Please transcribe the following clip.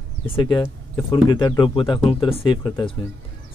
इससे क्या है, जब फ़ोन गिरता है, ड्रॉप होता है, फ़ोन तरह सेव करता है इसमें।